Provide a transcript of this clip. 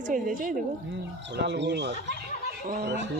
চলে যাচ্ছে দেখো। ও।